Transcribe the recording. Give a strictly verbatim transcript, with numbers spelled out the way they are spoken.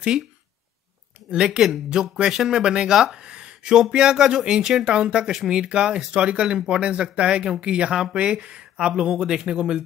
थी। लेकिन जो क्वेश्चन में बनेगा, शोपियां का जो एंशिएंट टाउन था कश्मीर का, हिस्टोरिकल इंपॉर्टेंस रखता है क्योंकि यहाँ पे आप लोगों को देखने को मिलती।